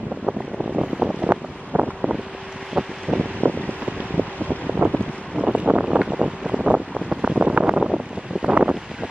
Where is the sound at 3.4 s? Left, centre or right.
Right.